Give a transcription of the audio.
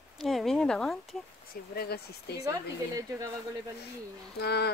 Vieni davanti. Sì, pure così stesa. Ti ricordi che lei giocava con le palline? Ah.